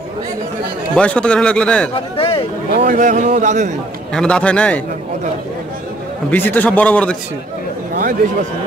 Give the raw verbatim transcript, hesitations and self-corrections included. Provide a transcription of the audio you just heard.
বয়স কত করে হলো এগুলোর? এখনো দাঁতে নেই। এখনো দাঁত হয় নাই? বিসি তো সব বড় বড় দেখছি।